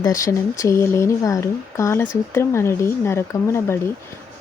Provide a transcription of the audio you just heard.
దర్శనం చేయలేని వారు కాలసూత్రం అనడి నరకమున బడి.